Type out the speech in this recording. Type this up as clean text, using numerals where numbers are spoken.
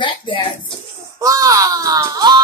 Breakdance. Ah!